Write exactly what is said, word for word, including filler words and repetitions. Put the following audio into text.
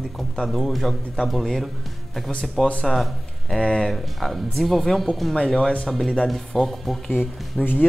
De computador, jogos de tabuleiro, para que você possa é, desenvolver um pouco melhor essa habilidade de foco, porque nos dias